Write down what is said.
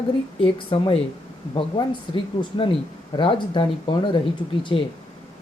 નગરી એક સમયે ભગવાન શ્રી કૃષ્ણની રાજધાની પણ રહી ચૂકી છે.